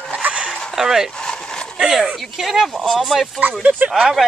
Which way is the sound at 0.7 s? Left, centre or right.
Centre.